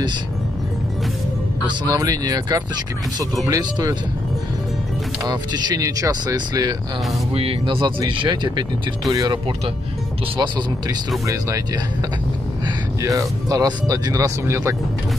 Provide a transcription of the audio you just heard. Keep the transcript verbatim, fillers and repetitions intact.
Здесь восстановление карточки пятьсот рублей стоит. А в течение часа, если вы назад заезжаете опять на территорию аэропорта, то с вас возьмут триста рублей, знаете. Я раз, один раз у меня так.